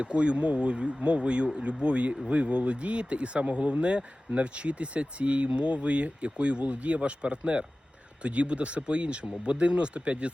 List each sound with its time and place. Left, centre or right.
0.0 s speech: right